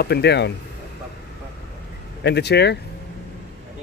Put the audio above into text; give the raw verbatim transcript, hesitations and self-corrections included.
Up and down. And the chair?